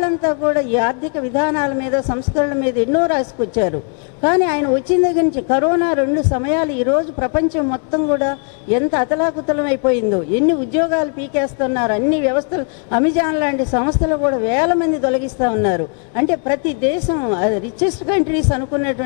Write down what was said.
వాళ్ళంతా కూడా ఈ ఆర్థిక విధానాల మీద, సంస్కరణల మీద ఎన్నో రాసుకొచ్చారు. కానీ ఆయన వచ్చిన దగ్గర నుంచి కరోనా రెండు సమయాలు ఈరోజు ప్రపంచం మొత్తం కూడా ఎంత అతలాకుతలం అయిపోయిందో, ఎన్ని ఉద్యోగాలు పీకేస్తున్నారు, అన్ని వ్యవస్థలు అమెజాన్ లాంటి సంస్థలు కూడా వేల మంది తొలగిస్తూ ఉన్నారు. అంటే ప్రతి దేశం రిచెస్ట్ కంట్రీస్ అనుకున్నటువంటి.